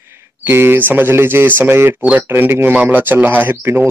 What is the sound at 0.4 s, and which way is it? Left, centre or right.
A man's voice, right.